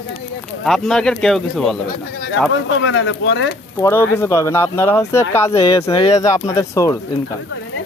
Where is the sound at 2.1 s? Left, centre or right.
Left.